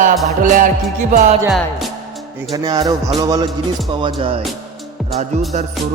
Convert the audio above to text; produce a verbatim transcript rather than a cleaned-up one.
ভাটলে আর কি কি পাওয়া যায়? এখানে আরো ভালো ভালো জিনিস পাওয়া যায়। রাজু তার।